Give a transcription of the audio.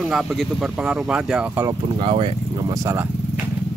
Nggak begitu berpengaruh banget ya, kalaupun gawe nggak masalah.